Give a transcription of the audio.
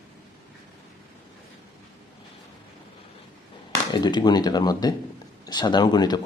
এই দুটি গুণিতকের মধ্যে সাধারণ গুণিতক।